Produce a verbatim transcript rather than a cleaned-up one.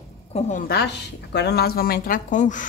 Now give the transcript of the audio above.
Com hondashi, agora nós vamos entrar com o